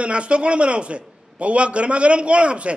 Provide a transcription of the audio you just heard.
નાસ્તો કોણ બનાવશે? પૌવા ગરમા ગરમ કોણ આપશે?